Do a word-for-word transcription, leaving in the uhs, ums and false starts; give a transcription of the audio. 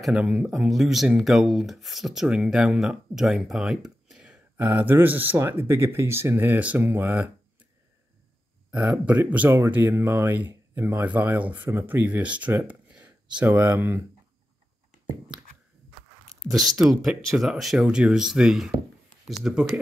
And I'm, I'm losing gold fluttering down that drain pipe. Uh, there is a slightly bigger piece in here somewhere, uh, but it was already in my in my vial from a previous trip. So um, the still picture that I showed you is the is the bucket.